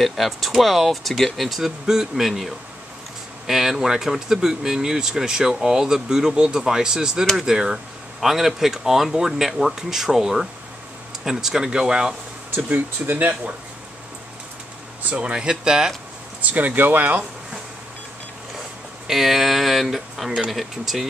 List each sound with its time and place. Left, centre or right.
0.0 s speech: centre
12.5 s speech: right
15.1 s speech: centre
16.4 s speech: right
19.0 s speech: centre